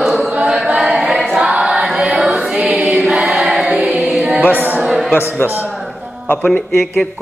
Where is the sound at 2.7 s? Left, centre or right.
Right.